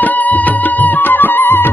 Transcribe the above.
(no speech)